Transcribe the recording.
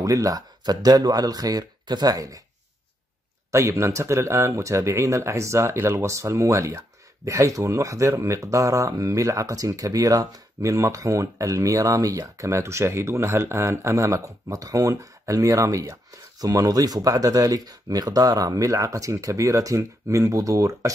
الله، فالدال على الخير كفاعله. طيب، ننتقل الآن متابعينا الأعزاء إلى الوصفة الموالية، بحيث نحضر مقدار ملعقة كبيرة من مطحون الميرامية كما تشاهدونها الآن أمامكم، مطحون الميرامية. ثم نضيف بعد ذلك مقدار ملعقة كبيرة من بذور.